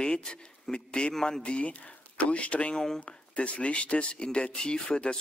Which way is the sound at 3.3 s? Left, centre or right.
Left.